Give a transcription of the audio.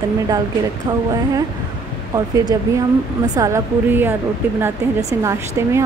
में डाल के रखा हुआ है। और फिर जब भी हम मसाला पूरी या रोटी बनाते हैं, जैसे नाश्ते में।